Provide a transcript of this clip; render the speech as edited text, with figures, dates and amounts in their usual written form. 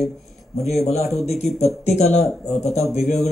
म्हणजे मला आठवते की प्रत्येकाला प्रताप वेगळं वेगळं.